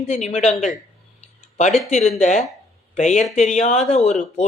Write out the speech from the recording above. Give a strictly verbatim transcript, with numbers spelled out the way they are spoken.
நிமிடங்கள் படுத்திருந்த பெயர் தெரியாத ஒரு.